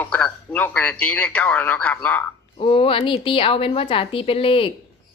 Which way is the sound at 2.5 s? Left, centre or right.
Left.